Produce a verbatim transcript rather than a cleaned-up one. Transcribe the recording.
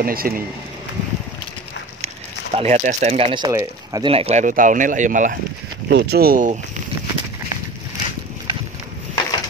Di sini. Tak lihat S T N K ini sele. Nanti nek keliru tahunnya lah ya malah lucu.